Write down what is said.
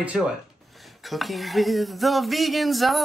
To it. Cooking with the Veganz.